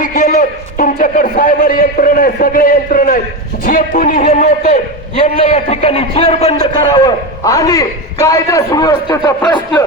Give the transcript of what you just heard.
गेलो, तुमच्याकडे सायबर यंत्रणा आहे, सगळे यंत्रणा आहे. जे कोणी हे लोक आहेत यांना या ठिकाणी जेरबंद करावं आणि कायदा सुव्यवस्थेचा प्रश्न.